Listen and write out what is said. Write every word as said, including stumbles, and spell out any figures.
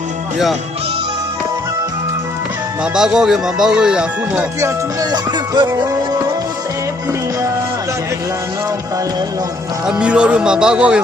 呀，马巴哥给马巴哥呀，父母。阿米罗的马巴哥给。